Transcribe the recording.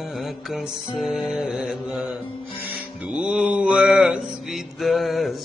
Cancela, duas vidas.